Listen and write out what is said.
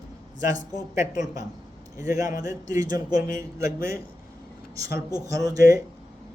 Jasco petrol pump, এই জায়গায় আমাদের 30 জন কর্মী লাগবে স্বল্প খরচে।